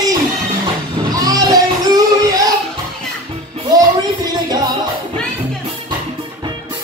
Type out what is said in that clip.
Hallelujah. Glory be to God.